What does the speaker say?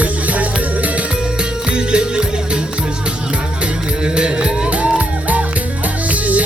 그대.